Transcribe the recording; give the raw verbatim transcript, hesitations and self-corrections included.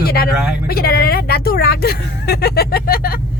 ไม่ใช่ดา รัก ไม่ใช่ดาดาดาดาทูรัก.